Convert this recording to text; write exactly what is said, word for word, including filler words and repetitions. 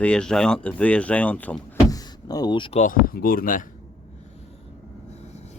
Wyjeżdżają, wyjeżdżającą. No i łóżko górne.